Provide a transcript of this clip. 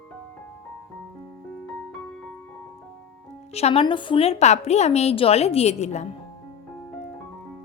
সামান্য ফুলের পাপড়ি আমি এই জলে দিয়ে দিলাম।